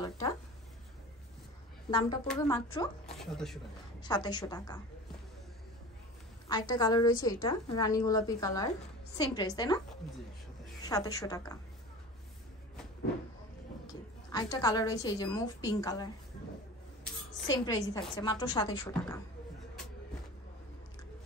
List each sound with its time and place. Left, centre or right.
1.9 s a woman's voice: centre
3.2 s speech: centre
4.0 s a woman's voice: centre
6.5 s a woman's voice: centre
10.9 s a woman's voice: centre
13.8 s a woman's voice: centre
17.6 s a woman's voice: centre